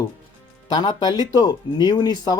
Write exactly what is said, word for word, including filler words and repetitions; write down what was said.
తన తల్లితో, నీవు నీ సవ.